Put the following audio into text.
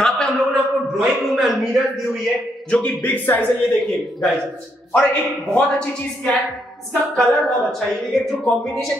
यहाँ पे हम लोगों ने आपको ड्राइंग रूम में अलमीरा दी हुई है जो कि बिग साइज है, ये देखिए गाइस। और एक बहुत अच्छी चीज क्या है, इसका कलर बहुत अच्छा है। ये देखिए जो कॉम्बिनेशन।